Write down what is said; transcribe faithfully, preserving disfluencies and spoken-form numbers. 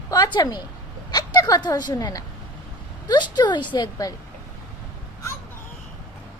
পচা মেয়ে, একটা কথাও শুনে না, দুষ্টু হয়েছে একবারে।